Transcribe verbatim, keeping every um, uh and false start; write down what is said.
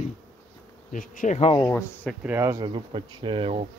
Deci ce haos se creează după ce o